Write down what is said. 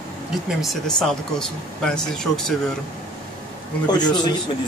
Gitmemişse de sağlık olsun. Ben sizi çok seviyorum. Bunu biliyorsunuz. Hoşunuza gitmediyse.